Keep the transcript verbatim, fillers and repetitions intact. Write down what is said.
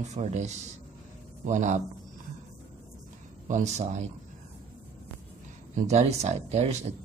For this one up, one side, and the other side there is a.